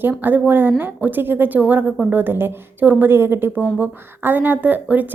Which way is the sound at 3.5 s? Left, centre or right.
Right.